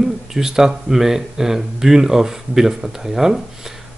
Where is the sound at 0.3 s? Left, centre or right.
Centre.